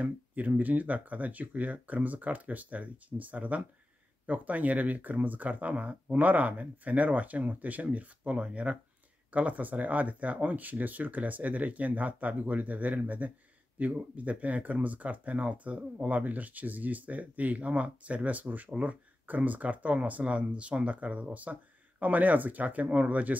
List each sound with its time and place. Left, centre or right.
0.0 s speech: right